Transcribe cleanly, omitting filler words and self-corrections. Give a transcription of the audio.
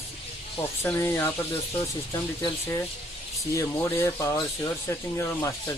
Option है यहाँ पर दोस्तों, सिस्टम डिटेल्स है, CA mode है, power saver setting है और मास्टर।